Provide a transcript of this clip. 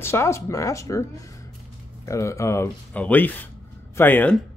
Size master. Got a leaf fan.